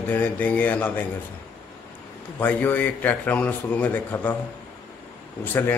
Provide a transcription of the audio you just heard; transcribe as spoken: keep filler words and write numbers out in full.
देने देंगे या ना देंगे उसे। तो भाइयों एक ट्रैक्टर हमने शुरू में देखा था, उसे लेने।